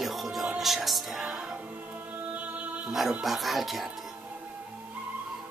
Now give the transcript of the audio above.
خدا نشستم، مرا بغل کرده.